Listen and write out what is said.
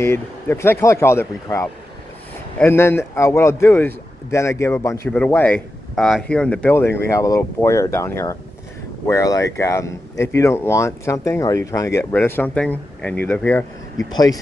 Because I collect all different crap. And then what I'll do is then I give a bunch of it away. Here in the building, we have a little foyer down here where, like, if you don't want something or you're trying to get rid of something and you live here, you place